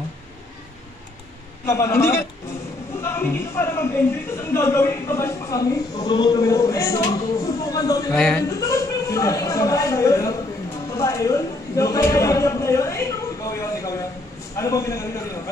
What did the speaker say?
Hindi ka. Punta kami dito para mag-enjoy, tapos ang gagawin, ibabash pa kami. Promote kami ng Ayan o, suntukan daw sila. Ayan. Babae ba yun? Babae yun? Yung kaya yayap na yun? Ay, ito. Ikaw yun, ikaw yun. Ano bang pinag-alita niyo?